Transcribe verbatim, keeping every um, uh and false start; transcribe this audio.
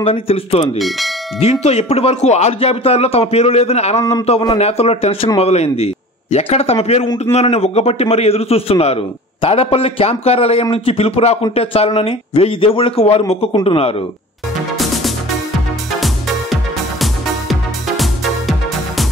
తెలుస్తోంది. దీంతో ఇప్పటి వరకు ఆరు జాబితాల్లో తమ పేరు లేదని ఆనందంతో ఉన్న నేతల్లో టెన్షన్ మొదలైంది. ఎక్కడ తమ పేరు ఉంటుందోనని ఉగ్గపట్టి మరీ ఎదురు చూస్తున్నారు. తాడేపల్లి క్యాంప్ కార్యాలయం నుంచి పిలుపు రాకుంటే చాలునని వెయ్యి దేవుళ్లకు వారు మొక్కుకుంటున్నారు.